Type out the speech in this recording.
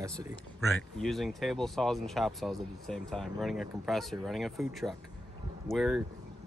Right. Using table saws and chop saws at the same time, running a compressor, running a food truck. We're